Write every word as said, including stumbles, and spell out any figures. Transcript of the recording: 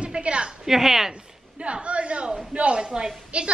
To pick it up. Your hands. No. Oh no. No, it's like. It's